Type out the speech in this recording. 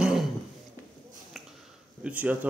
3 yataq.